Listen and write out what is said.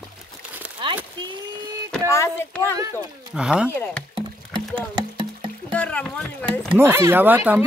Ay, sí. ¿Hace cuánto? Ajá. Mire, don Ramón le iba a decir. No, si ya va también.